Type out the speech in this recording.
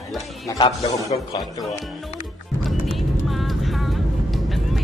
นะครับเดี๋ยวผมก็ขอตัว